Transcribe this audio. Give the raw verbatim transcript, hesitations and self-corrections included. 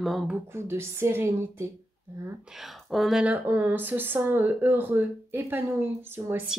Beaucoup de sérénité. Hein. On a, on se sent heureux, épanoui ce mois-ci.